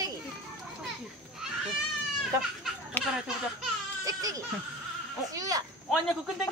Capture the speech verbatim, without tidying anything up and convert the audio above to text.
보자. 손가락 해보자. 짹짹이. 어? 지우야. 어, 아니야, 그거 끝내.